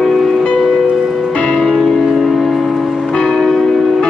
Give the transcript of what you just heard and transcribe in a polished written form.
(no speech)